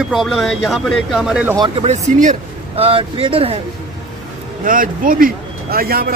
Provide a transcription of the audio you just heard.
Problem है। यहाँ पर एक हमारे लाहौर के बड़े सीनियर ट्रेडर हैं, वो भी यहाँ पर।